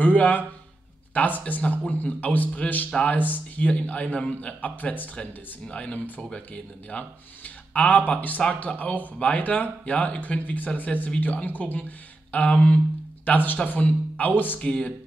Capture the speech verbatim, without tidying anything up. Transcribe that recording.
Höher, dass es nach unten ausbricht, da es hier in einem äh, Abwärtstrend ist, in einem vorübergehenden, ja. Aber ich sagte auch weiter, ja, ihr könnt wie gesagt das letzte Video angucken, ähm, dass ich davon ausgehe,